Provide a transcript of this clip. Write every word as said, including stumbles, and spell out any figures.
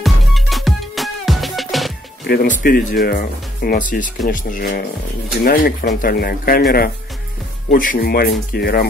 При этом спереди у нас есть, конечно же, динамик, фронтальная камера, очень маленькие рамки.